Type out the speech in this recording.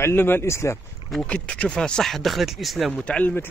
علمها الإسلام، وكي تشوفها صح دخلت الإسلام وتعلمت.